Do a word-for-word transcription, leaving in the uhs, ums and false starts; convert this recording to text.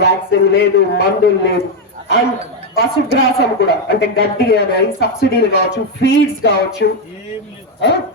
Vaccine లేదు, మందులు లేదు. అండ్ పశుగ్రాసం కూడా, అంటే గడ్డి అనేది సబ్సిడీలు కావచ్చు, ఫీడ్స్ కావచ్చు. ఆ?